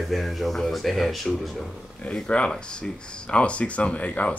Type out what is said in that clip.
Van and Joe was. They had shooters though. Yeah, eighth grade, I was like 6. I was 6 something. 8. I was.